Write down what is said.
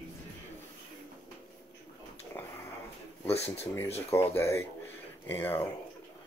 Listen to music all day, you know.